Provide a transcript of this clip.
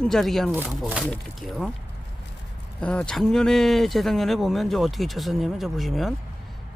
자르기 하는 거 방법 알려드릴게요. 작년에 재작년에 보면 이제 어떻게 쳤었냐면, 저 보시면.